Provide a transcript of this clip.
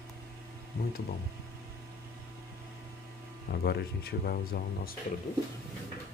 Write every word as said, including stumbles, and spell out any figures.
Muito bom. Agora a gente vai usar o nosso produto.